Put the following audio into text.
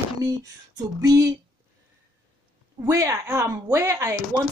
Me to be where I am, where I want.